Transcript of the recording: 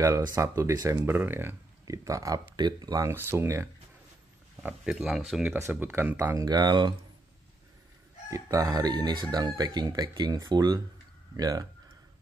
1 Desember ya. Kita update langsung ya. Update langsung, kita sebutkan tanggal. Kita hari ini sedang packing-packing full ya.